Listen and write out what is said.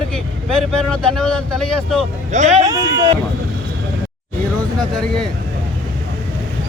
పేరు పేరున ధన్యవాదాలు తెలియజేస్తూ జై బీసీ. ఈ రోజున జరిగే